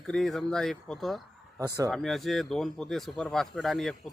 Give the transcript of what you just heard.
एकरी समजा एक पोतं. असं. आम्ही असे दोन पोते सुपर फॉस्फेट आणि एक पोतं.